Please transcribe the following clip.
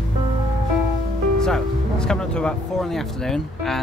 So, it's coming up to about 4 in the afternoon, and